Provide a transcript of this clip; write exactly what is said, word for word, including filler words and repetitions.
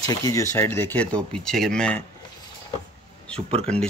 पीछे की जो साइड देखे तो पीछे में सुपर कंडीशन।